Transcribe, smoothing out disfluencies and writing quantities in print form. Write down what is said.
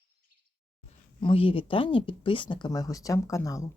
Мої вітання підписникам і гостям каналу.